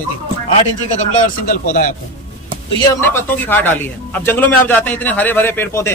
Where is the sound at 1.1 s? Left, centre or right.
Left.